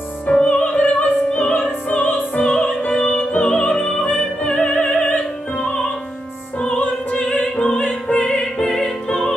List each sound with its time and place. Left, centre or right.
0.3 s music: left
4.6 s opera: centre
6.8 s music: left; by 9.3 s centre